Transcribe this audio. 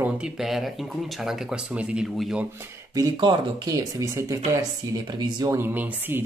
Pronti per incominciare anche questo mese di luglio. Vi ricordo che se vi siete persi le previsioni mensili